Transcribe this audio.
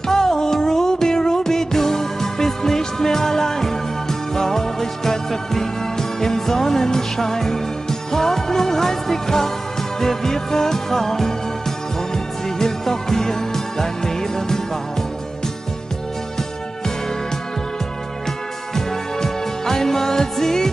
Oh, Ruby, Ruby, du bist nicht mehr allein. Traurigkeit verfliegt im Sonnenschein. Hoffnung heißt die Kraft, der wir vertrauen. Und sie hilft auch dir, dein Leben bauen. Einmal sie.